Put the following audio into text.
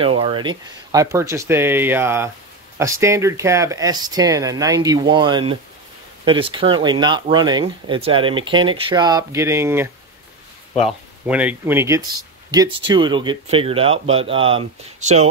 Already. I purchased a standard cab S10, a 91 that is currently not running. It's at a mechanic shop getting, well, when he gets to it, it'll get figured out. But so